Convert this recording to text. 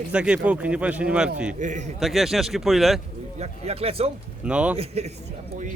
Z takiej półki, nie pan się nie martwi. Takie jaśniaczki po ile? Jak lecą? No.